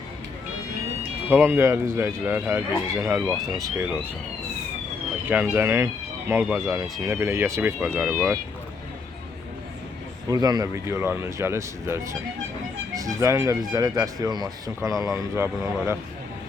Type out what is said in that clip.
Salam dəyərli izləyicilər, hər birinizin hər vaxtınız xeyir olsun. Gəncənin mal bazarının içində belə Yesibet bazarı var. Buradan da videolarımız gəlir sizlər üçün. Sizlərin də bizlərə dəstək olması üçün kanallarımıza abunə olaraq.